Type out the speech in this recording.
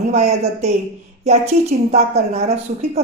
वाया जाते याची चिंता करणारा सुखी.